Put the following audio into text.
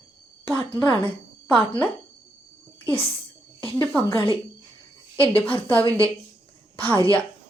പാർട്ട്ണറാണ്. Partner? Yes, എന്റെ പങ്കാളി, എന്റെ ഭർത്താവിന്റെ ഭാര്യ.